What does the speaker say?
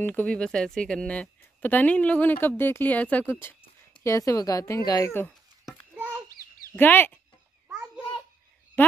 इनको भी बस ऐसे ही करना है। पता नहीं इन लोगों ने कब देख लिया ऐसा कुछ कि ऐसे भगाते हैं गाय को। गाय।